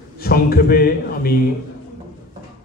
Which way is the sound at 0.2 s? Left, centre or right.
Left.